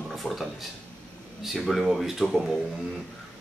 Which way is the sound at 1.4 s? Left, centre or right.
Centre.